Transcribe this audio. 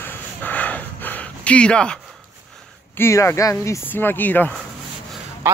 Kira! Kira, grandissima Kira.